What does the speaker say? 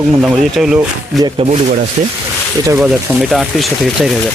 মন্দামরিচ। এটা হলো যে একটা বড় আছে, এটার বাজার কম, এটা 3800 থেকে 4000।